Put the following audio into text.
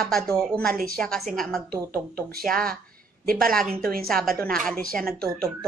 Sabado, umalis siya kasi nga magtutugtog siya. 'Di ba laging tuwing Sabado naalis siya, nagtutugtog.